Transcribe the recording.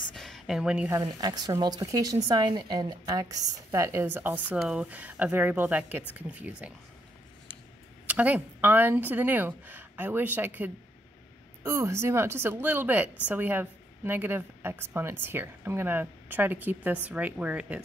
And when you have an x for multiplication sign and x, that is also a variable that gets confusing. Okay, on to the new. I wish I could zoom out just a little bit so we have negative exponents here. I'm gonna try to keep this right where it is.